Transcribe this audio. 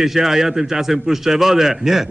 Się, a ja tymczasem puszczę wodę. Nie.